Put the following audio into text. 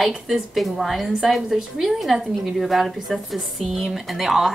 Like this big line inside, but there's really nothing you can do about it because that's the seam and they all